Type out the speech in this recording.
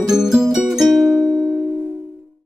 (no speech)